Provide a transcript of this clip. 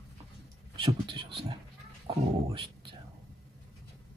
ショップって一緒ですね。こうして。